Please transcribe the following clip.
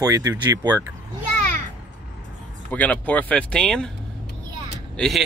Before you do Jeep work. Yeah. We're gonna pour 15? Yeah.